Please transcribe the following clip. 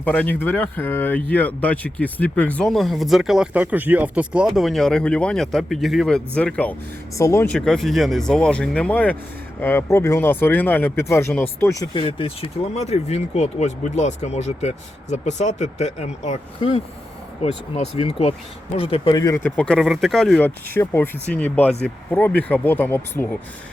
Передніх дверях є датчики сліпих зон в дзеркалах, також є автоскладування, регулювання та підігріви дзеркал. Салончик офігенний, зауважень немає. Пробіг у нас оригінально підтверджено 104 тисячі кілометрів. VIN-код, ось, будь ласка, можете записати TMAK. Ось у нас VIN-код. Можете перевірити по карвертикалю, а ще по офіційній базі пробіг або там обслугу.